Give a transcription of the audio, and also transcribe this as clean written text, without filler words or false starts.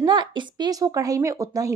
जितना स्पेस हो कढ़ाई में उतना ही।